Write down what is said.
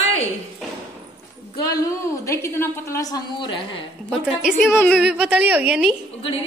गोलू देख कितना पतला सा मोर है। इसकी मम्मी भी पतली हो गई नहीं? घणी।